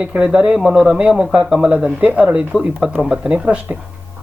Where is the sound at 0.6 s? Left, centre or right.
Centre.